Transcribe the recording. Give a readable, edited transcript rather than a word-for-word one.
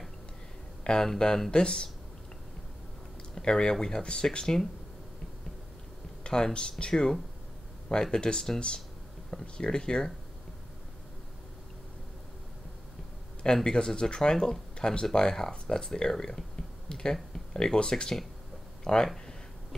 And then this area we have 16 times 2, right, the distance from here to here. And because it's a triangle, times it by a half. That's the area. Okay, that equals 16. All right.